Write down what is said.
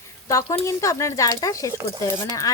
তখন কিন্তু আপনার জালটা শেষ করতে হবে, মানে।